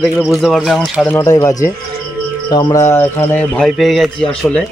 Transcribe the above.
দেখলে বুঝতে পারবে এখন 9:30 বাজে। তো আমরা এখানে ভয় পেয়ে গেছি আসলে।